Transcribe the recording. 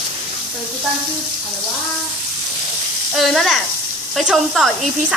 เออกูตั้งชื่ออะไรวะ เออ นั่นแหละ ไปชมต่อ EP